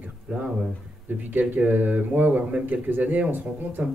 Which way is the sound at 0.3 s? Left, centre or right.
Right.